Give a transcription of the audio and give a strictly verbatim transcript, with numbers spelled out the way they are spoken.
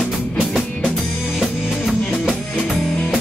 (no speech)